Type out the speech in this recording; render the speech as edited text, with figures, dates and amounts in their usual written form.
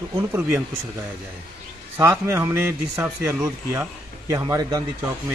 तो उन पर भी अंकुश लगाया जाए। साथ में हमने डीसी साहब से अनुरोध किया कि हमारे गांधी चौक में।